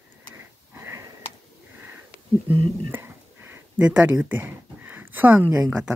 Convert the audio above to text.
내 딸이 그때 수학여행 갔다.